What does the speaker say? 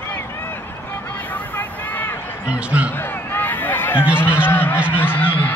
Ball snap. He gets past one, gets past another.